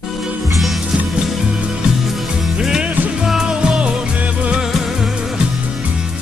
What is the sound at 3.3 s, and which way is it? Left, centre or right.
Music, centre.